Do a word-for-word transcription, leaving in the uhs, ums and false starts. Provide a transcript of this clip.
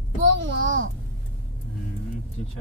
Bongo. Ừ, chính.